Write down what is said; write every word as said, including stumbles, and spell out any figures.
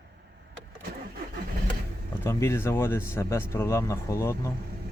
Автомобіль заводиться без проблем на холодну.